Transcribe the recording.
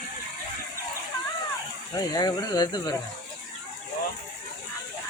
அதான் ஏகப்பட்டது வருது பாருங்க.